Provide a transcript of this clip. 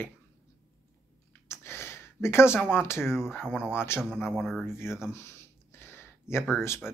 Because I want to watch them and I want to review them. Yeppers, but.